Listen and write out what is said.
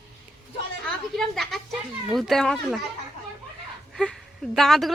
আমাকে কিরকম দেখাচ্ছে? ভূতের মতো দাঁতগুলো।